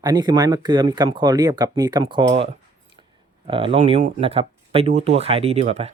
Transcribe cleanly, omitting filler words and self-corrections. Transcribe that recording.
อันนี้คือไม้มะเกลือมีกำคอเรียบกับมีกำคอ ล่องนิ้วนะครับ ไปดูตัวขายดีดีกว่าปะ